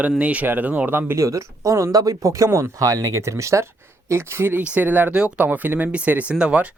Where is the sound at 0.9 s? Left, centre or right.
Right.